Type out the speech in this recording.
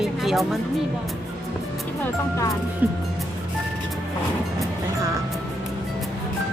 เกี๊ยวมัน นี่บอก ที่เธอต้องการ ไปหา